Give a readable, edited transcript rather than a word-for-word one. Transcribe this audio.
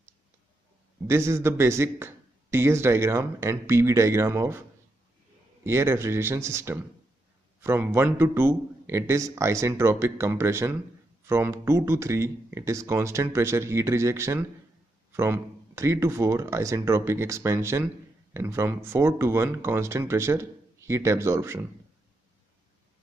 This is the basic TS diagram and PV diagram of air refrigeration system. From 1 to 2 it is isentropic compression, from 2 to 3 it is constant pressure heat rejection, from 3 to 4 isentropic expansion, and from 4 to 1 constant pressure heat absorption.